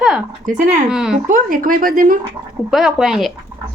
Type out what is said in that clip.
చేసినా ఉప్పు ఎక్కువైపోద్దేమో. ఉప్పు తక్కువైంది.